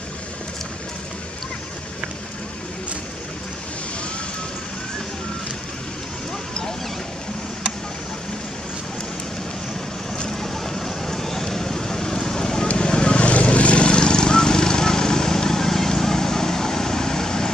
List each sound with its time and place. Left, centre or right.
10.4 s vehicle: centre
12.7 s vehicle: left